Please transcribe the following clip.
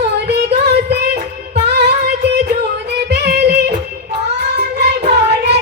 গৈছে পাজি জোন বেলি।